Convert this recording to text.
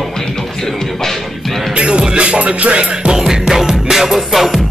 Ain't no telling when your body gonna be fine. Nigga was up on the track, booming though, never so.